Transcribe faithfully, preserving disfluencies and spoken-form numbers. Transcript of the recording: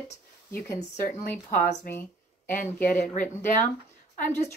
You can certainly pause me and get it written down. I'm just